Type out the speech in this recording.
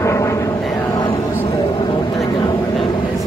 అంటే almost port దగ్గర అనమాట ఈ ప్లేస్.